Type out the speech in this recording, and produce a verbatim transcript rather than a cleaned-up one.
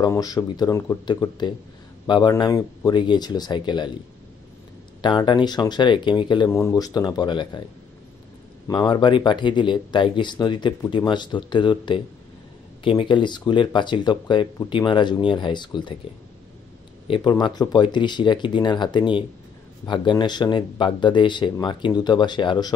পরামর্শ বিতরণ করতে করতে বাবার নামই পড়ে গিয়েছিল সাইকেল আলী। টানাটানির সংসারে কেমিক্যালে মন বসত না পড়ালেখায়। মামার বাড়ি পাঠিয়ে দিলে তাইগ্রিস নদীতে পুঁটি মাছ ধরতে ধরতে কেমিক্যাল স্কুলের পাঁচিল টপকায় পুটিমারা junior high school থেকে। এরপর মাত্র পঁয়ত্রিশ ইরাকি দিনার হাতে নিয়ে ভাগ্যান্বেষণে বাগদাদে এসে মার্কিন দূতাবাসে আরও।